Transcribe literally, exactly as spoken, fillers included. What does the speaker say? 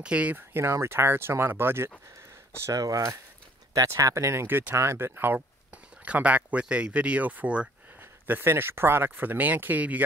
Cave. You know, I'm retired, so I'm on a budget. So uh, that's happening in good time, but I'll come back with a video for the finished product for the man cave. You guys.